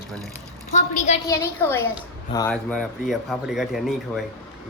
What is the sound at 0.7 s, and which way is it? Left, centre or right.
Speech, left.